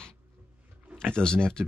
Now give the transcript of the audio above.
It doesn't have to